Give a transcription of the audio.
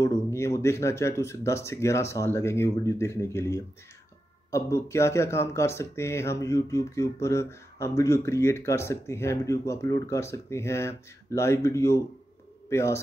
हो गई हैं, वो देखना चाहे तो उसे 10 से 11 साल लगेंगे वो वीडियो देखने के लिए। अब क्या क्या काम कर सकते हैं हम यूट्यूब के ऊपर? हम वीडियो क्रिएट कर सकते हैं, वीडियो को अपलोड कर सकते हैं, लाइव वीडियो पे आ।